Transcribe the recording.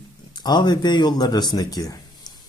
A ve B yollar arasındaki